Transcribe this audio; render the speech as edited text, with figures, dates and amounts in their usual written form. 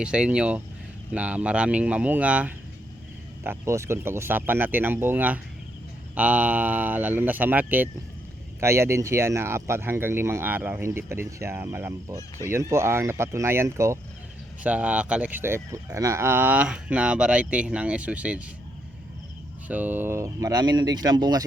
Sa inyo na maraming mamunga. Tapos kung pag-usapan natin ang bunga, lalo na sa market, kaya din siya na 4 hanggang 5 araw, hindi pa din siya malambot. So yun po ang napatunayan ko sa Calixto F, na variety ng Sausage. So marami na din silang bunga.